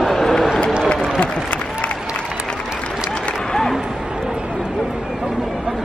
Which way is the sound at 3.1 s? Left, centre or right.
Left.